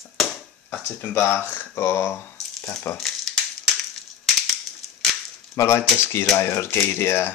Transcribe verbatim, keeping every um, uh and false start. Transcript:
A tipyn bach o pepper. Mae rhaid dysgu rai o'r geiriau.